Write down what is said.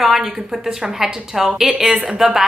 On, you can put this from head to toe. It is the best.